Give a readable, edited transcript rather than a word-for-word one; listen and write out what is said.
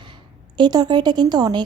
এই তরকারিটা কিন্তু অনেক।